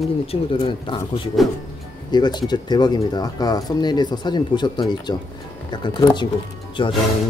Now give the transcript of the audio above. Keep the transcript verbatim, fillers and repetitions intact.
생기는 친구들은 딱 암컷이고요. 얘가 진짜 대박입니다. 아까 썸네일에서 사진 보셨던 있죠? 약간 그런 친구. 짜잔.